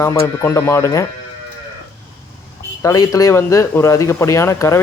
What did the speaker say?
காம்பமைப்பு கொண்ட மாடுங்க. தலையத்திலே வந்து ஒரு அதிகப்படியான கறவை.